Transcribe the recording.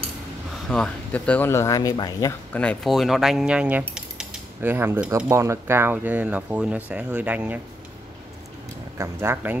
Rồi, tiếp tới con L27 nhá. Cái này phôi nó đanh nha anh em. Cái hàm lượng carbon nó cao cho nên là phôi nó sẽ hơi đanh nhá. Cảm giác đánh.